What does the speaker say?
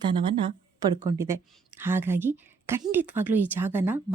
ಸ್ಥಾನವನ್ನು ಪಡ್ಕೊಂಡಿದೆ. ಹಾಗಾಗಿ ಖಂಡಿತವಾಗ್ಲೂ ಈ ಜಾಗನ.